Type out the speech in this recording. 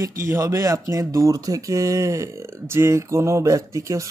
কি হবে, আপনি দূর থেকে যে কোনো ব্যক্তিকে।